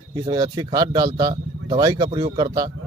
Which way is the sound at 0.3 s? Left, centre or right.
Centre.